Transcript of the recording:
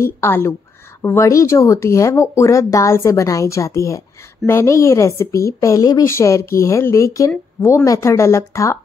आलू वड़ी जो होती है वो उड़द दाल से बनाई जाती है। मैंने ये रेसिपी पहले भी शेयर की है, लेकिन वो मेथड अलग था।